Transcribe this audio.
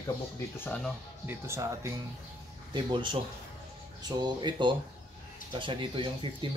Kabuk dito sa ano, dito sa ating table saw. So ito, kasya dito yung 50.